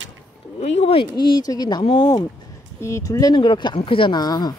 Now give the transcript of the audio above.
이거 봐, 이 저기 나무 이 둘레는 그렇게 안 크잖아.